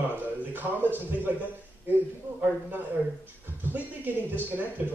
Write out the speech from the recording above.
The comets and things like that. People are completely getting disconnected.